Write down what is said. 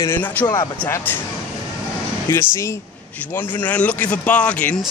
In her natural habitat, you can see she's wandering around looking for bargains.